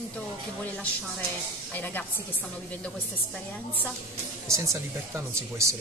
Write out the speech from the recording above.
Che vuole lasciare ai ragazzi che stanno vivendo questa esperienza? Senza libertà non si può essere.